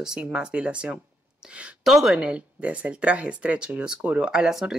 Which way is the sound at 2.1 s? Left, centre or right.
Centre.